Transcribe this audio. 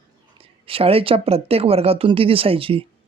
शाळेच्या प्रत्येक वर्गातून ती दिसायची.